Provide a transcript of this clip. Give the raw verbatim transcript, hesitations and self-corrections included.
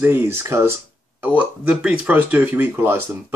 These, because what the Beats Pros do if you equalize them.